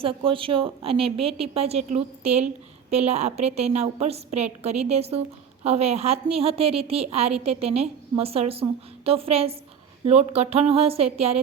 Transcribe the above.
શકો છો અને 2 ટીપા જેટલું તેલ પહેલાં આપણે તેના ઉપર સ્પ્રેડ કરી દઈશું. હવે હાથની હથેળીથી આ રીતે તેને મસળશું. તો ફ્રેન્ડ્સ, લોટ કઠણ હશે ત્યારે.